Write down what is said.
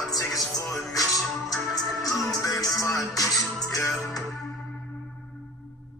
Tickets for admission. Little baby, my addiction, yeah.